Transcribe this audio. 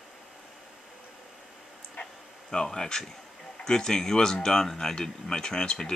Oh, actually, good thing he wasn't done, and I didn't. My transmit